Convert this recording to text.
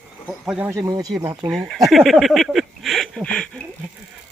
เพราะยังไม่ใช่มืออาชีพนะครับช่วงนี้